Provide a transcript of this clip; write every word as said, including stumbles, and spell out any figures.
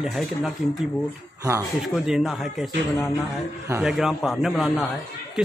है कितना कीमती वोट, हाँ। किसको देना है, कैसे बनाना है, हाँ। या ग्राम पार बनाना है। किस।